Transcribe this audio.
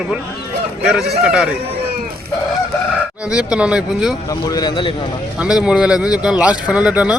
పేరు వచ్చేసి కటారి. ఎంత చెప్తున్నావు ఈ పుంజు? 3500 చెప్పినా. అనేది 3500 చెప్తాను. Last final rate అన్న?